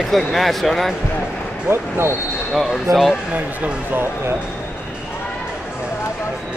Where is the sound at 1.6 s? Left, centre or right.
Right.